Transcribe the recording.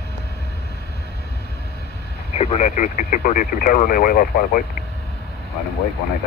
Super 92 Whiskey Super, DFW Tower, runway 18 left, line up wait. Line up wait, 18.